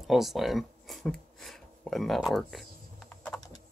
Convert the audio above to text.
That was lame. Why didn't that work?